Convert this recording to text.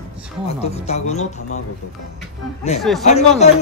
そうなんですね。あと双子の卵とかね。そんなの。